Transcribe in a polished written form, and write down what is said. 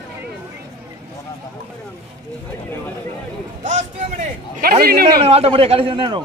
கடைசி ஆட்ட முடியாது. கடைசி.